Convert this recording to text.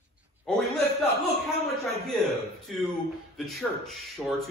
Or we lift up, look how much I give to the church or to